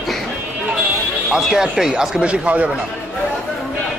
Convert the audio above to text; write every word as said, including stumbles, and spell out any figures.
আজকে একটাই, আজকে বেশি খাওয়া যাবে না।